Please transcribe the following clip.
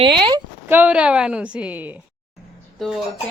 કવરાવાનું છે. તો.